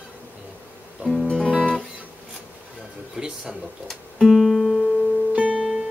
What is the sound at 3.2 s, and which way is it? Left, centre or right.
Speech, centre.